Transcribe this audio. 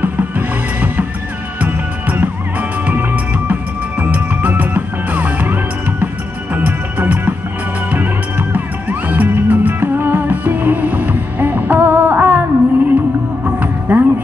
是个心的黑暗暝，人。